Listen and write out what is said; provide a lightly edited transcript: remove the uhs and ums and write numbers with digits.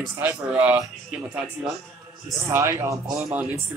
Thanks, Ty, for getting my tattoo done. This is Ty. Follow him on Instagram.